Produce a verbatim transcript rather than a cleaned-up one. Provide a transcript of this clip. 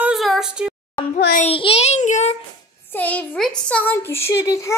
Those are still. I'm playing your favorite song. You shouldn't have.